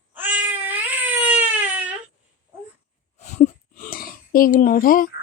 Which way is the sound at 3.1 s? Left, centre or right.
Left.